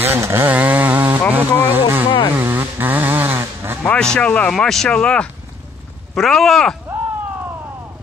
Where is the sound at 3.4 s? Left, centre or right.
Right.